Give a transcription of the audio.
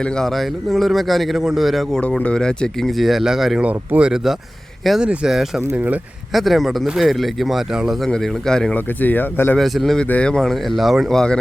കാറായാലും നിങ്ങളൊരു മെക്കാനിക്കിനെ കൊണ്ടുവരിക, കൂടെ കൊണ്ടുവരിക, ചെക്കിങ് ചെയ്യുക, എല്ലാ കാര്യങ്ങളും ഉറപ്പ് വരുത്തുക. അതിന് ശേഷം നിങ്ങൾ എത്രയും പെട്ടെന്ന് പേരിലേക്ക് മാറ്റാനുള്ള സംഗതികളും കാര്യങ്ങളൊക്കെ ചെയ്യുക. വിലപേശലിന് വിധേയമാണ് എല്ലാ വാഹന.